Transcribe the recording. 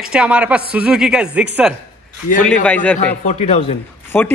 Next है हमारे पास Suzuki का Gixxer, fully visor पे। 40,000।